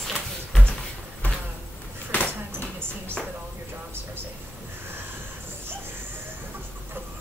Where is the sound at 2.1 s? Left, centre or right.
Left.